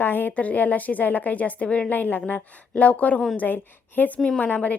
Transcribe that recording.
आहे, तर याला शिजायला काही जास्त वेळ नाही लागणार, लवकर होऊन जाईल, हेच मी मनामध्ये.